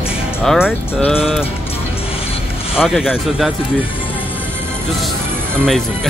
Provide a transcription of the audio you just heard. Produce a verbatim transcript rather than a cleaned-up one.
All right. Uh, okay, guys, so that would be just amazing.